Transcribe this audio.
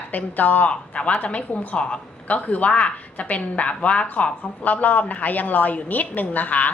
เต็มจอ แต่ว่าจะไม่คุมขอบก็คือว่าจะเป็นแบบว่าขอบรอบๆนะคะ ยังลอยอยู่นิดนึงนะคะ